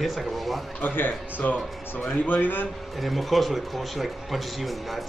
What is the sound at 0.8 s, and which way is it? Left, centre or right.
Speech, left.